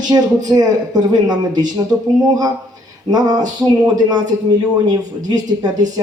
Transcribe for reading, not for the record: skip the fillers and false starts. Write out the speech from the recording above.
Чергу це первинна медична допомога на суму 11 мільйонів 250.